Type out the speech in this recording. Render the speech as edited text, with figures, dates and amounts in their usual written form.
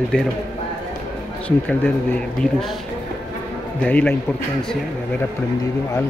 Caldero. Es un caldero de virus. De ahí la importancia de haber aprendido algo.